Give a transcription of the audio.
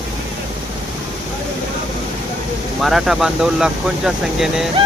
मराठा बांधव लाखोंच्या संख्येने.